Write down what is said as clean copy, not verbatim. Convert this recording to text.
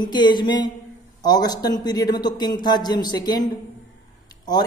के एज में Augustan period में तो किंग था जेम्स सेकेंड, और